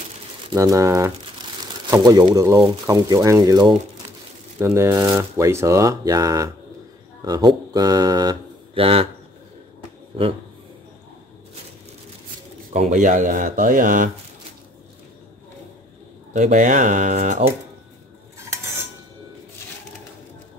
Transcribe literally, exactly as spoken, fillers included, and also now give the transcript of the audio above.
Nên à, không có dụ được luôn, không chịu ăn gì luôn. Nên à, quậy sữa và à, hút à, ra. Đó. Còn bây giờ à, tới à, tới bé à, Út.